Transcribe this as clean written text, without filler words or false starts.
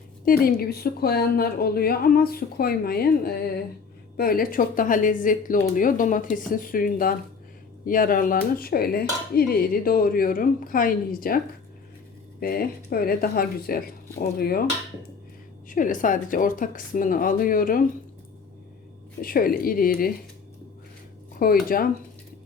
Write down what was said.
Dediğim gibi su koyanlar oluyor ama su koymayın. Böyle çok daha lezzetli oluyor. Domatesin suyundan yararlanın. Şöyle iri iri doğruyorum. Kaynayacak ve böyle daha güzel oluyor. Şöyle sadece orta kısmını alıyorum. Şöyle iri iri koyacağım.